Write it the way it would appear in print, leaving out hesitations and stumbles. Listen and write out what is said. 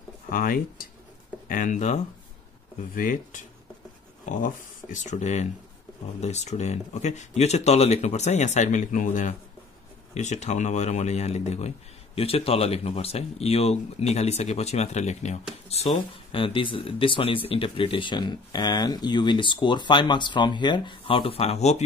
Height and the weight of the student, okay? यो चाहिँ तल लेख्नुपर्छ है, यहाँ साइडमा लेख्नु हुँदैन। यो चाहिँ ठाउँ नभएर मैले यहाँ लेखिदिएको है। यो चाहिँ तल लेख्नुपर्छ है, यो निकालिसकेपछि मात्र लेख्ने हो। So this one is interpretation and you will score 5 marks from here. How to find, hope.